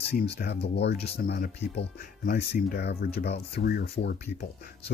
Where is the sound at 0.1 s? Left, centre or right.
Left.